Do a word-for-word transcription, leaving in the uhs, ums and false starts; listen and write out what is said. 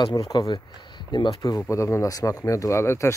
Mrówkowy nie ma wpływu podobno na smak miodu, ale też.